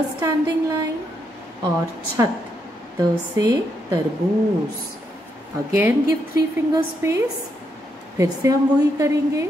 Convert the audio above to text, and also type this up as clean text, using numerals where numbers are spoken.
Standing line और छत, त से तरबूज। Again give 3 finger space. फिर से हम वही करेंगे।